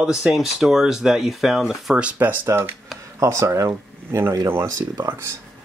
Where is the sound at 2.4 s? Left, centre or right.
Right.